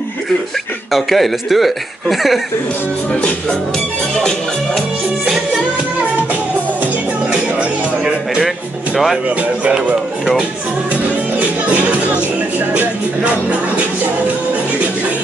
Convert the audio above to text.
Let's do this. Okay, let's do it. How you doing? You all right? Very well. Cool.